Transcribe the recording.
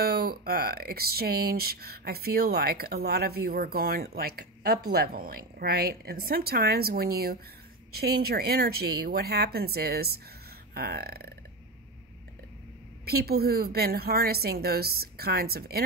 Exchange, I feel like a lot of you are going like up leveling, right? And sometimes when you change your energy, what happens is people who've been harnessing those kinds of